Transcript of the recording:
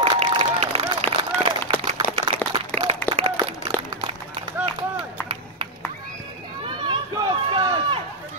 Go, Scott!